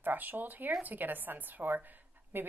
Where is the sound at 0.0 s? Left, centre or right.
Right.